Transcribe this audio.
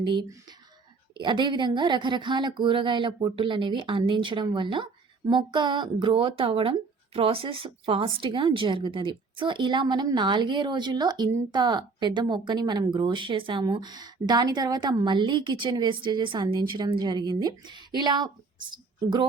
అదేవిధంగా రకరకాల కూరగాయల పొట్టులు అనేవి అందించడం వల్ల మొక్క గ్రోత్ అవ్వడం ప్రాసెస్ ఫాస్ట్గా జరుగుతుంది. సో ఇలా మనం 4 రోజుల్లో ఇంత పెద్ద మొక్కని మనం గ్రోత్ చేసాము. దాని తర్వాత మళ్ళీ కిచెన్ వేస్టేజెస్ అందించడం జరిగింది. ఇలా గ్రో.